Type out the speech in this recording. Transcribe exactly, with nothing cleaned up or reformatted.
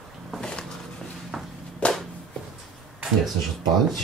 Nie chcesz odpalić?